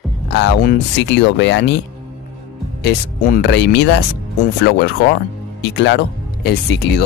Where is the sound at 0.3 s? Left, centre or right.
Left.